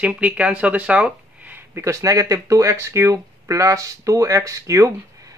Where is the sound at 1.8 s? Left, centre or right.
Right.